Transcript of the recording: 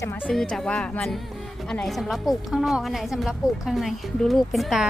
จะมาซื้อจ้ะว่ามันอันไหนสำหรับปลูกข้างนอก อันไหนสำหรับปลูกข้างใน ดูลูกเป็นตา